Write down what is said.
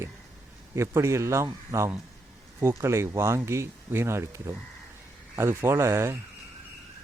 எப்படியெல்லாம் நாம் பூக்களை வாங்கி வீணடிக்கிறோம். அதுபோல்.